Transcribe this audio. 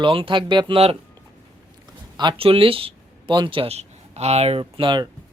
Long থাকবে আপনার 48-50, আর আপনার।